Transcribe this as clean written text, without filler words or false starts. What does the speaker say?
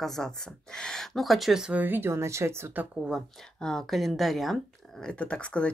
казаться. Но хочу я свое видео начать с вот такого календаря. Это, так сказать,